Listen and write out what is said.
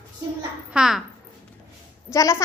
शिमला. हां, ज्याला.